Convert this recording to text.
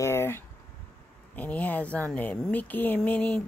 There. And he has on the Mickey and Minnie.